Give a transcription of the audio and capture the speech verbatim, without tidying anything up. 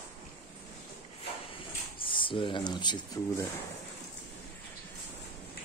Sve, znači, tude.